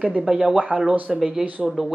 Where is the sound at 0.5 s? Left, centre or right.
Right.